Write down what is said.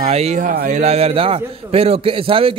Ay, hija, es la verdad. Pero, ¿sabe qué?